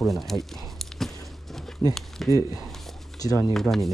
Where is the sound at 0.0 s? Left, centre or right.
Centre.